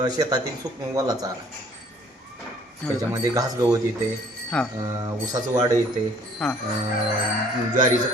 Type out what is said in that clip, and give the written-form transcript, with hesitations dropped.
शेतातील सुक वला चारा, त्याच्यामध्ये घास गवत येते, ऊसाचं वाड येते, ज्वारीचं.